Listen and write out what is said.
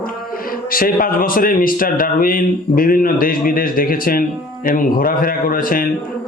সেই 5 বছরে mister Darwin বিভিন্ন দেশ বিদেশ দেখেছেন এবং ঘোরাফেরা করেছেন।